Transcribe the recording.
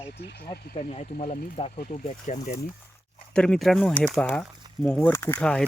आहे ती ह्या ठिकाणी आहे. तुम्हाला मी दाखवतो बॅक कॅमेऱ्याने. तर मित्रांनो, हे पहा, मोहवर कुठं आहे.